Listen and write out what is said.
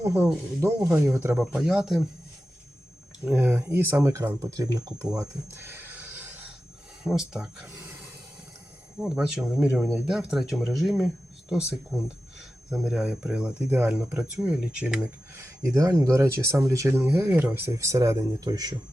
Довга, його треба паяти. І сам екран потрібно купувати. Ось так. От бачимо, вимірювання йде в третьому режимі 100 секунд. Заміряє прилад. Ідеально працює лічильник. Ідеально, до речі, сам лічильник Гейгера, ось всередині той, що.